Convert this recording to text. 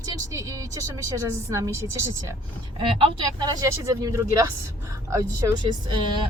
Wdzięczni i cieszymy się, że z nami się cieszycie. Auto jak na razie ja siedzę w nim drugi raz, a dzisiaj już jest.